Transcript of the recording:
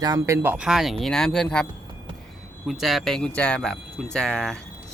ดำเป็นเบาะผ้าอย่างนี้นะเพื่อนครับ กุญแจเป็นกุญแจแบบกุญแจ